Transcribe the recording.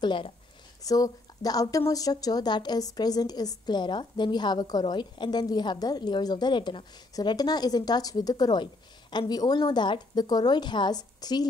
Sclera. So the outermost structure that is present is sclera, then we have a choroid, and then we have the layers of the retina. So retina is in touch with the choroid, and we all know that the choroid has three